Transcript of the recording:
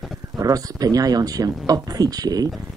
Rozpeniając się obficiej,